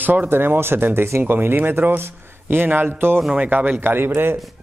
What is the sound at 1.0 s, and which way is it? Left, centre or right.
Speech, right.